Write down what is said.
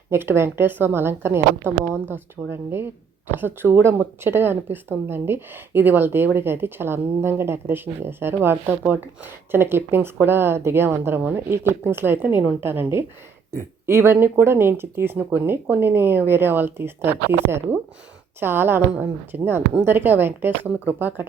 Next Venkateswara స్వామి అలంకరణ ఎంత బాగుందో చూడండి. అసలు చూడ ముచ్చటగా అనిపిస్తుందండి. ఇది వాళ్ళ దేవుడికి అయితే చాలా అందంగా డెకరేషన్ చేశారు. వాటితో పాటు చిన్న క్లిప్పింగ్స్ కూడా దిగాం అందరమును. ఈ క్లిప్పింగ్స్లో అయితే నేను ఉంటానండి. ఇవన్నీ కూడా నేను తీసిన కొన్ని కొన్ని వేరే వాళ్ళు తీశారు. చాలా ఆనందం అనిపించింది అందరికీ. ఆ వెంకటేశ్వర స్వామి కృపా.